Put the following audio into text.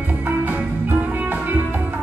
(no speech)